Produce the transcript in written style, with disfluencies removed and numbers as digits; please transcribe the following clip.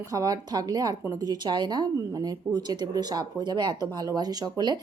খাবার থাকলে আর কোনো কিছু চায় না, মানে পুরো চেটে পুরো সাফ হয়ে যাবে, এত ভালোবাসে সকলে।